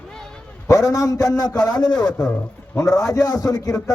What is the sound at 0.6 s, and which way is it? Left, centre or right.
Speech, left.